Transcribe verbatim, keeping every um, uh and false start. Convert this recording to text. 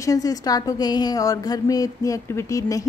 से स्टार्ट हो गए हैं और घर में इतनी एक्टिविटी नहीं।